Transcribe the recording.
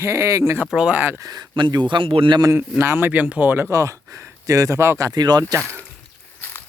ห้งนะครับ เพราะว่ามันอยู่ข้างบนแล้วมันน้ำไม่เพียงพอ แล้วก็เจอสภาพอากาศที่ร้อนจัด